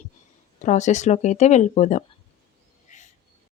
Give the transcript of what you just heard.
ప్రాసెస్లోకి అయితే వెళ్ళిపోదాం.